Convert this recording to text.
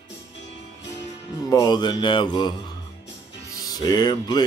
More than ever, simply.